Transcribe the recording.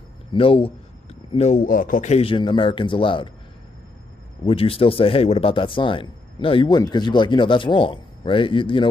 No Caucasian Americans allowed. Would you still say, hey, what about that sign? No, you wouldn't, because you'd be like, you know, that's wrong, right?